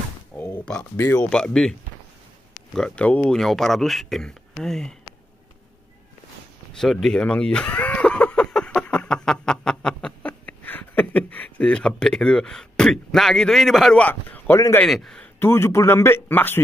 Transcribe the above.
Oh, Pak B, oh Pak B. Nggak tahunya 400 M. Sedih emang iya. Si lapek itu. Nah gitu ini baru, Wak. Kalau ini enggak ini 76B Maxwell.